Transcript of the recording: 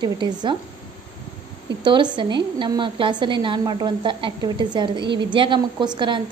Activities ಈಗ ತೋರಿಸ್ತೀನಿ. ನಮ್ಮ ಕ್ಲಾಸಲ್ಲಿ ನಾನು ಮಾಡಿರುವಂಥ ಆ್ಯಕ್ಟಿವಿಟೀಸ್ ಯಾವುದು ಈ ವಿದ್ಯಾಗಮಕ್ಕೋಸ್ಕರ ಅಂತ.